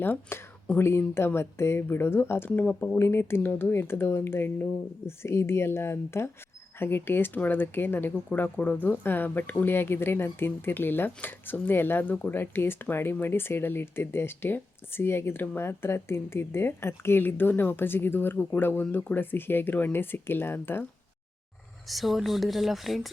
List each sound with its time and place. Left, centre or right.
0.0 s speech: left
2.6 s speech: centre
3.0 s speech: left
21.8 s speech: centre